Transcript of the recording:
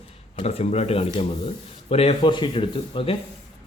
വളരെ സിമ്പിളായിട്ട് കാണിക്കാൻ പോകുന്നത്. ഒരു A4 sheet എടുത്തു. ഓക്കെ.